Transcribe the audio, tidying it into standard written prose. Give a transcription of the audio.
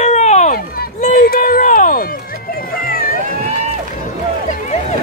Her on! Leave her on!